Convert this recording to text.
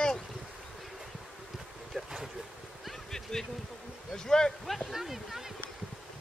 Il perd tous ses duels. Bien joué.